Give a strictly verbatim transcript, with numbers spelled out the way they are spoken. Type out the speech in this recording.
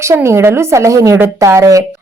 ನೀಡಲು ಸಲಹೆ ನೀಡುತ್ತಾರೆ.